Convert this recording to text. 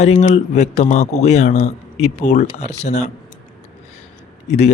കാര്യങ്ങൾ വ്യക്തമാക്കുകയാണ് ഇപ്പോൾ അർച്ചന. ഇത്.